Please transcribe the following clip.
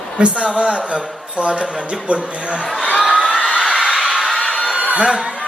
ไม่ทราบว่าพอจะเหมือนญี่ปุ่นไหมฮะ ฮะ